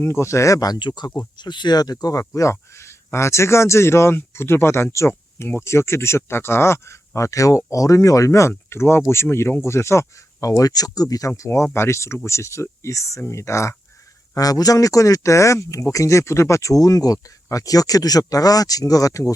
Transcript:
것에 만족하고 철수해야 될 것 같고요. 제가 앉은 이런 부들밭 안쪽 뭐 기억해 두셨다가 대호 얼음이 얼면 들어와 보시면 이런 곳에서 월척급 이상 붕어 마리수로 보실 수 있습니다. 무장리권 일대 뭐 굉장히 부들밭 좋은 곳 기억해 두셨다가 지금과 같은 곳.